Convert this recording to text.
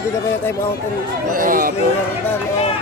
Hindi na ba yung time out? Player dan, oh.